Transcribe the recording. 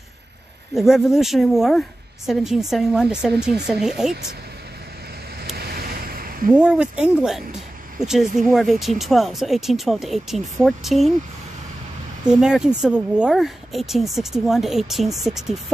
The Revolutionary War, 1771 to 1778. War with England, which is the War of 1812, so 1812 to 1814. The American Civil War, 1861 to 1865.